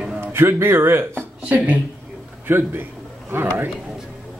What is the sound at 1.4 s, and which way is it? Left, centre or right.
Speech, right.